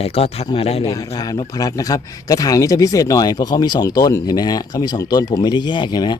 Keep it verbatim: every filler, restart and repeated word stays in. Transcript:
ก็ทักมาได้เลยนะรานพรัตน์นะครับกระถางนี้จะพิเศษหน่อยเพราะเขามี สอง ต้นเห็นไหมฮะเขามี สอง ต้นผมไม่ได้แยกเห็นไหมฮะ